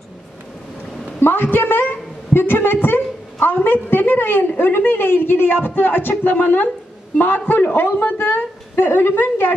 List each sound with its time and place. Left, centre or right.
1.2 s a woman's voice: left